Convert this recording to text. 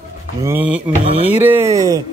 Mire.